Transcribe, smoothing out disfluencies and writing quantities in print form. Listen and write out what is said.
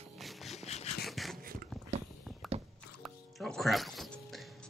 Oh, crap.